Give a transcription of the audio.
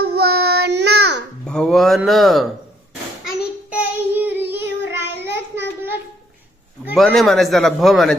One. भवन. आणि ते लिहू राहिलंच ना. ब नाही म्हणायचं त्याला, भ म्हणायचं.